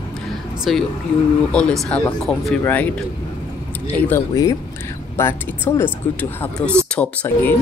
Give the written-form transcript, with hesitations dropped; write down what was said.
So you always have a comfy ride either way, but it's always good to have those stops again.